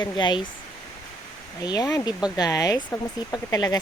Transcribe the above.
Guys. Ayan, di ba guys? Pag masipag ka talaga.